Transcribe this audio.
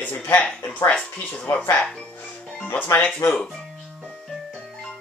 Is impressed. Peach is what fat. What's my next move?